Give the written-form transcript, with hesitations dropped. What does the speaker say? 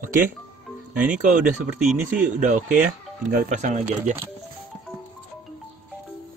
Oke. Nah, ini kalau udah seperti ini sih udah oke ya, tinggal pasang lagi aja.